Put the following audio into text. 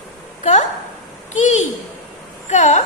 K, key. K.